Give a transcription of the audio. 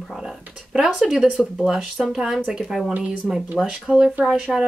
Product. But I also do this with blush sometimes, like if I want to use my blush color for eyeshadow.